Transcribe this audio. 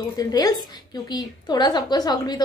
2-3 reels, क्योंकि थोड़ा सबको शौक भी तो।